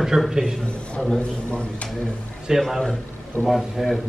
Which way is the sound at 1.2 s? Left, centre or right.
Left.